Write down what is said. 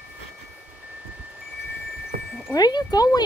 Where are you going?